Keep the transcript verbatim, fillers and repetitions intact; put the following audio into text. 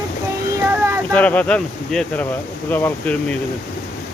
Yiyorlar. Bu tarafa atar mısın? Diğer tarafa. Burada balık görünmüyor kızım.